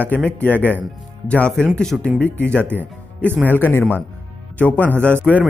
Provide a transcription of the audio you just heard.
इलाके में किया गया है, जहां फिल्म की शूटिंग भी की जाती है। इस महल का निर्माण 54,000 स्क्वायर।